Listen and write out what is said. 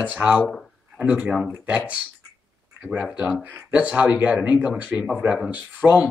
That's how a nucleon detects a graviton. That's how you get an incoming stream of gravitons from